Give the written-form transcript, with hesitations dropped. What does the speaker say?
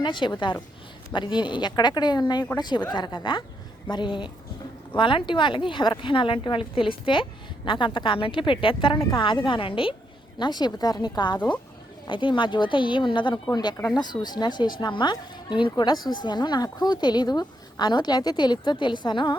చెబుతారు. మరి దీని ఎక్కడెక్కడ ఉన్నాయో కూడా చెబుతారు కదా. మరి అలాంటి వాళ్ళకి ఎవరికైనా అలాంటి వాళ్ళకి తెలిస్తే నాకు అంత కామెంట్లు పెట్టేస్తారని కాదు కానండి, నాకు చెబుతారని కాదు. అయితే మా జ్యోతి అయ్యి ఉన్నదనుకోండి, ఎక్కడన్నా చూసినా చేసినా అమ్మ నేను కూడా చూశాను నాకు తెలీదు అనో, లేకపోతే తెలుస్తో తెలుసానో.